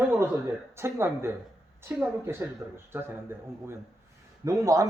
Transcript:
형으로서 이제 책임감인데 책임감 있게 세주더라고요. 숫자 세는데 보면 너무 마음이.